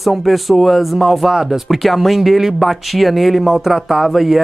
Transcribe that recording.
são pessoas malvadas, porque a mãe dele batia nele, maltratava e